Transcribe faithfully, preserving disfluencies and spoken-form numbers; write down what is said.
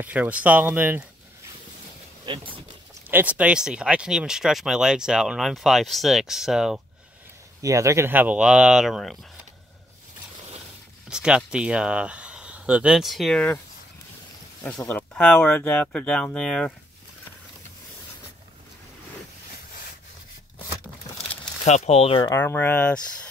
Here with Solomon. It's, it's spacey. I can even stretch my legs out, and I'm five six, so yeah, they're gonna have a lot of room. It's got the, uh, the vents here. There's a little power adapter down there. Cup holder, armrest.